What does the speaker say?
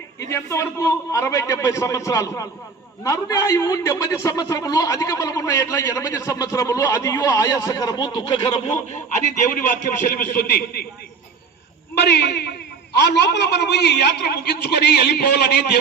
ఇది ఎంతవరకు? 60-70 సంవత్సరాలు. నరుని ఆయువు 70 సంవత్సరములు, అధిక బలమున్న ఎడ్ల 80 సంవత్సరములు, అదియో ఆయాసకరము దుఃఖకరము అని దేవుని వాక్యం సెలవిస్తుంది. మరి ఆ లోపల మనము ఈ యాత్ర ముగించుకొని వెళ్ళిపోవాలని.